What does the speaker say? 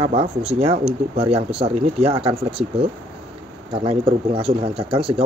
Apa fungsinya? Untuk bar yang besar ini dia akan fleksibel karena ini terhubung langsung dengan gagang, sehingga